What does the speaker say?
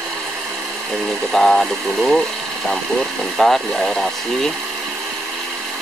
Ini kita aduk dulu, campur sebentar, diaerasi.